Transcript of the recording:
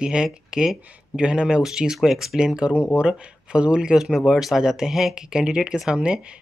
है कि जो है ना मैं उस चीज़ को एक्सप्लेन करूं और फजूल के उसमें वर्ड्स आ जाते हैं कि कैंडिडेट के सामने।